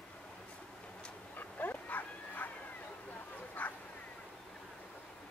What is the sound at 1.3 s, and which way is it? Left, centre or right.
Dog, left.